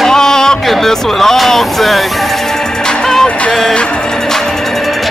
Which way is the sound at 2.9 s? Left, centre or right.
Centre.